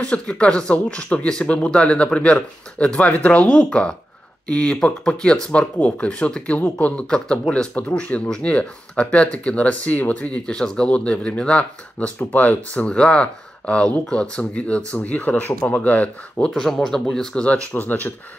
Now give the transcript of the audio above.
Все-таки кажется лучше, чтобы если бы ему дали, например, два ведра лука и пакет с морковкой, все-таки лук, он как-то более сподручнее, нужнее. Опять-таки на России, вот видите, сейчас голодные времена, наступают цинга, а лук от цинги хорошо помогает. Вот уже можно будет сказать, что значит